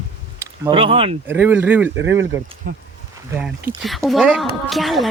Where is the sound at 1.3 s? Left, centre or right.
Centre.